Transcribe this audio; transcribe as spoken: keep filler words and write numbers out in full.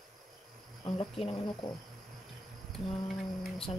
Ang laki ng ano ko. Ng.